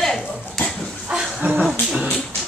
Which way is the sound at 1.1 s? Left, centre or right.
Centre.